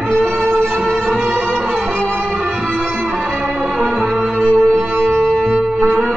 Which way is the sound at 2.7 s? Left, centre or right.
Centre.